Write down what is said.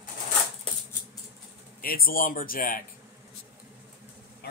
It's Lumberjack.